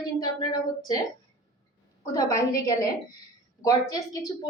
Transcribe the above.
কিন্তু আপনারা হচ্ছে কোথাও বাইরে গেলে গর্জিয়াস কিছু।